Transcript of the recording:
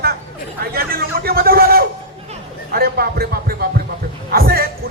यांनी लंगोटी बदल वाढव. अरे बापरे बापरे बापरे बापरे, असे.